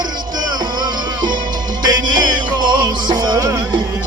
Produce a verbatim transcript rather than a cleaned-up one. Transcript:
Benim olsaydı.